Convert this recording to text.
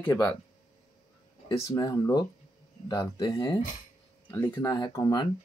के बाद इसमें हम लोग डालते हैं, लिखना है कमांड।